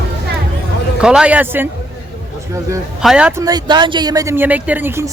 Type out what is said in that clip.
Kolay gelsin. Hoş geldin. Hayatımda daha önce yemedim yemeklerin ikinci.